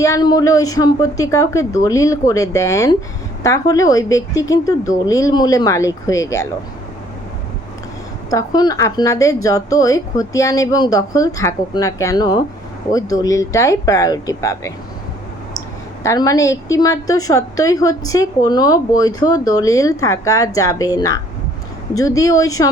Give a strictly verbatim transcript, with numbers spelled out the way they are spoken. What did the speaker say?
মূলে ওই সম্পত্তি কাউকে দলিল করে দেন, তাহলে ওই ব্যক্তি কিন্তু দলিল মূলে মালিক হয়ে গেল। তখন আপনাদের যতই খতিয়ান এবং দখল থাকুক না কেন, ওই দলিলটাই প্রায়োরিটি পাবে। তার মানে একটিমাত্র সত্যই হচ্ছে কোনো বৈধ দলিল থাকা যাবে না। যদি ওই।